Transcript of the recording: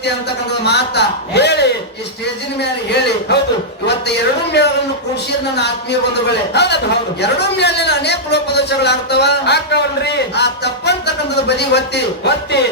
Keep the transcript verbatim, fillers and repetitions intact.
ಅಂತಕ್ಕಂಥ ಮಾತ ಹೇಳಿ ಈ ಸ್ಟೇಜಿನ ಮೇಲೆ ಹೇಳಿ. ಹೌದು. ಇವತ್ತು ಎರಡು ಮೇಳಗಳನ್ನು ಕೂಡಿಸಿದ ನನ್ನ ಆತ್ಮೀಯ ಬಂಧುಗಳೇ. ಹೌದದು ಹೌದು. ಎರಡೂ ಮೇಲಿನ ಅನೇಕ ಲೋಪದೋಷಗಳಾಗ್ತವ. ಆಗ್ತಾವಲ್ರಿ. ಆ ತಪ್ಪಂತಕ್ಕಂಥದ್ದು ಬದಿ ಒತ್ತಿ ಒತ್ತಿ.